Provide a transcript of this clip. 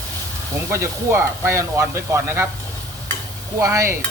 ผมก็จะคั่วไฟอ่อนๆไปก่อนนะครับ คั่วให้